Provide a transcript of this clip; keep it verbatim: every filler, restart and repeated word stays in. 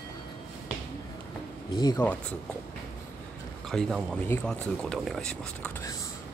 右側通行。階段は右側通行でお願いしますということです。